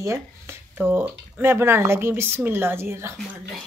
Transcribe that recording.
है। तो मैं बनाने लगी, बिस्मिल्लाह जी रहमान रहीम।